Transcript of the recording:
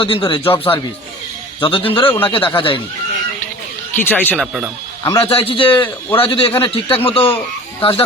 দিন ধরে job service, যতদিন ধরে ওনাকে দেখা যায়নি। কি চাইছেন আপনারা? আমরা চাইছি যে ওরা যদি এখানে ঠিকঠাক মতো কাজটা।